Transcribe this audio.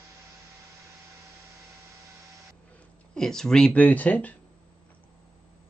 It's rebooted.